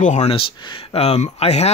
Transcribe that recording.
Harness. I